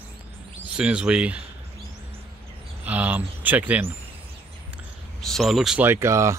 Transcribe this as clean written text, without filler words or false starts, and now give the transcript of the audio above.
As soon as we checked in. So it looks like